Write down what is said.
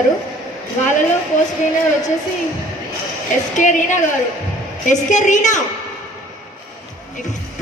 వాళ్ళలో first winner వచ్చేసి SK Reena గారు. ఎస్కే రీనా.